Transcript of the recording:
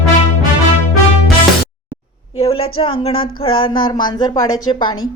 येवल्याच्या अंगणात खळाळणार मांजरपाड्याचे पाणी.